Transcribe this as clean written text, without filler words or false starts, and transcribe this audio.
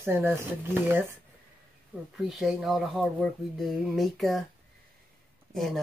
Sent us a gift. We're appreciating all the hard work we do. Mika and